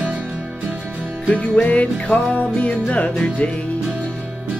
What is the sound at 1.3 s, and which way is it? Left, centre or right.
Music, left.